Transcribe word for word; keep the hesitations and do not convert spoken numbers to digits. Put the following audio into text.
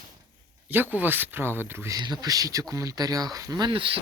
Як у вас справи, друзі? Напишіть у коментарях. У мене все.